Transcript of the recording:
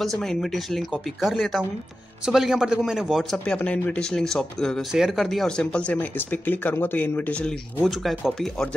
से मैं invitation link copy कर लेता हूँ। सो बल्कि यहाँ पर देखो मैंने व्हाट्सएप पे अपना invitation link share कर दिया और सिंपल से मैं इस पर क्लिक करूंगा तो ये इन्विटेशन लिंक हो चुका है कॉपी। और।